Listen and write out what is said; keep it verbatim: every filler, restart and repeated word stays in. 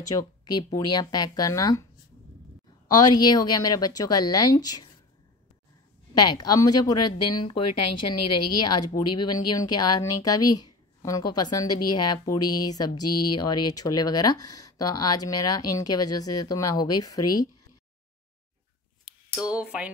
बच्चों की पूड़ियाँ पैक करना। और ये हो गया मेरे बच्चों का लंच पैक। अब मुझे पूरे दिन कोई टेंशन नहीं रहेगी। आज पूड़ी भी बन गई उनके आने का भी, उनको पसंद भी है पूड़ी सब्जी और ये छोले वगैरह। तो आज मेरा इनके वजह से तो मैं हो गई फ्री। तो फाइन।